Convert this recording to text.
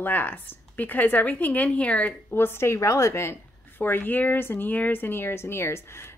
Last, because everything in here will stay relevant for years and years and years and years.